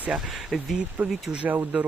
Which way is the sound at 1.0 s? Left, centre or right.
Right.